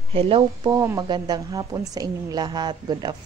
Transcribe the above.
Hello po, magandang hapon sa inyong lahat. Good.